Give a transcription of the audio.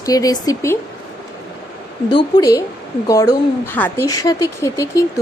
Recipe দুপুরে গরম ভাতের সাথে খেতে কিন্তু।